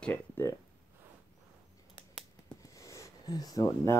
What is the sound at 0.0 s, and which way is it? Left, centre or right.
Speech, centre.